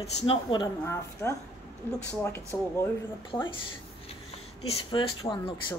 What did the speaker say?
It's not what I'm after. It looks like it's all over the place. This first one looks a